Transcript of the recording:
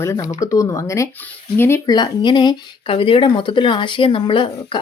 നമുക്ക് തോന്നും. അങ്ങനെ ഇങ്ങനെ കവിതയുടെ മൊത്തത്തിലുള്ള ആശയം നമ്മൾ.